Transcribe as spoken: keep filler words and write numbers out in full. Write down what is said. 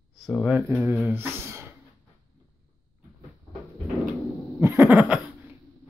So that is...